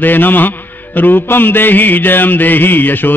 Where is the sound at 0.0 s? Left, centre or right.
Left.